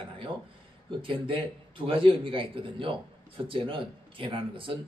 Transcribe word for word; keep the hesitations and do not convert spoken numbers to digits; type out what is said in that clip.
그 개인데 두 가지 의미가 있거든요. 첫째는 개라는 것은